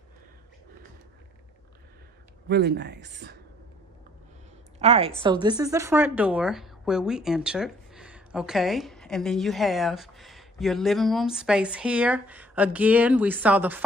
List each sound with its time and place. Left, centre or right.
2.4 s speech: right
4.7 s a woman's voice: centre